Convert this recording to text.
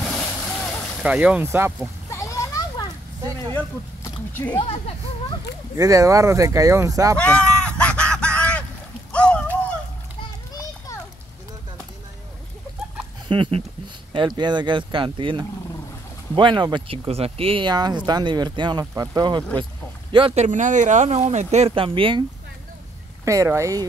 Cayó un sapo. Salió el agua. Se me vio el cuchillo. Dice Eduardo, se cayó un sapo. Él piensa que es cantina. Bueno, pues chicos, aquí ya se están divirtiendo los patojos. Pues yo al terminar de grabar me voy a meter también. Pero ahí.